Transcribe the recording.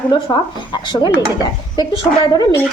সব একসঙ্গে লেগে যায়। তো একটু সময় ধরে মিনিট।